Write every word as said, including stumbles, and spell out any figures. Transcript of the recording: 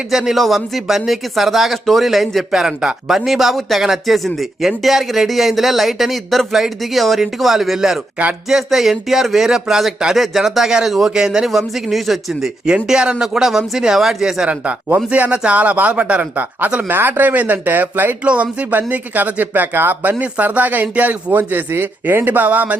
జర్నీలో వంశీ బన్నీకి సరదాగా story line చెప్పారంట. బన్నీ బాబు తెగ నచ్చేసింది. ఎన్టీఆర్ కి రెడీ అయిందిలే లైట్ అని ఇద్దరు ఫ్లైట్ దిగి ఎవరింటికి వాళ్ళు వెళ్లారు. కట్ చేస్తే ఎన్టీఆర్ వేరే ప్రాజెక్ట్, అదే జనతా గ్యారేజ్ ఓకే అయిందని వంశీకి న్యూస్ వచ్చింది. ఎన్టీఆర్ అన్న కూడా వంశీని అవాయిడ్ చేశారంట. వంశీ అన్న చాలా బాధపడ్డారంట. అసలు మ్యాటర్ ఏమైందంటే, ఫ్లైట్ లో వంశీ బన్నీకి కథ చెప్పాక బన్నీ సరదాగా ఎన్టీఆర్ కి ఫోన్ చేసి, ఏంటి బావా?